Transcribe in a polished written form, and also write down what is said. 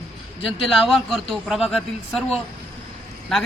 जनतेला आवाहन करतो, प्रभागातील सर्व.